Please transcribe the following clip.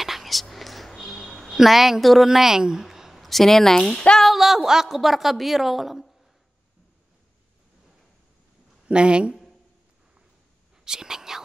Nangis. Neng, turun Neng. Sini Neng. Allahu Akbar kabira. Neng. Si Nengnya.